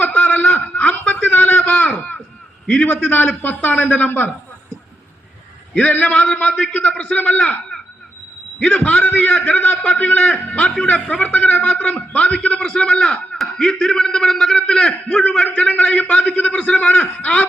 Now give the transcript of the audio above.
56 അല്ല, 54/2410 എന്റെ നമ്പർ. ഇതെന്നെ മാത്രം ബാധിക്കുന്ന പ്രശ്നമല്ല. ഇത് ഭാരതീയ ജനതാ പാർട്ടിയുടെ പ്രവർത്തകരെ മാത്രം ബാധിക്കുന്ന പ്രശ്നമല്ല. ഈ തിരുവനന്തപുരം നഗരത്തിലെ മുഴുവൻ ജനങ്ങളെയും ബാധിക്കുന്ന പ്രശ്നമാണ്. ആ.